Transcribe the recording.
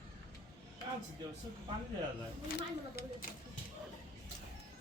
পানি দেওয়া যায়।